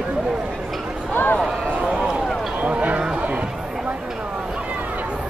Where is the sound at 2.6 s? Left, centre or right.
Right.